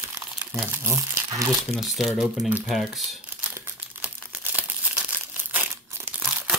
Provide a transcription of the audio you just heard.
Alright, well, I'm just going to start opening packs.